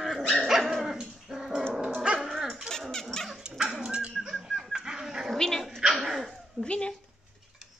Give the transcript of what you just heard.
Gwyneth. Gwyneth.